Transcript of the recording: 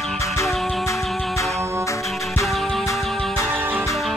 (no speech)